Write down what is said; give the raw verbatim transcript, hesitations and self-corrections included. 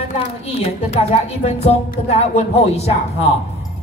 让议员跟大家一分钟跟大家问候一下哈。